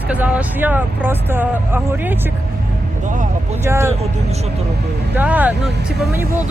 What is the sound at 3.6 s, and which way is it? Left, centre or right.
Speech, centre.